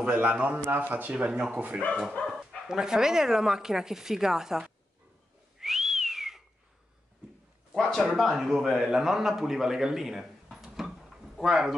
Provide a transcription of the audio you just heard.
Dove la nonna faceva il gnocco fritto. Fai vedere la macchina, che figata. Qua c'era il bagno dove la nonna puliva le galline. Qua era